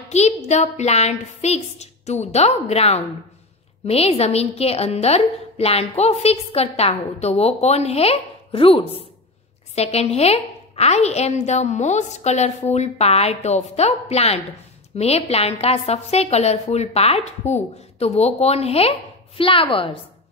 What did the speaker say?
Keep the plant fixed to the ground. मैं जमीन के अंदर प्लांट को फिक्स करता हूँ, तो वो कौन है? रूट्स। सेकंड है I am the most colourful part of the plant. मैं प्लांट का सबसे कलरफुल पार्ट हूँ, तो वो कौन है? फ्लावर्स।